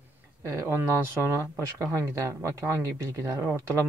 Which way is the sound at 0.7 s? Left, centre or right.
Right.